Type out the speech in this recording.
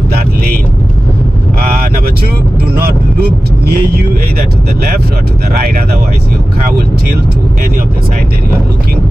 That lane. Number two, do not look near you either to the left or to the right, otherwise your car will tilt to any of the side that you are looking.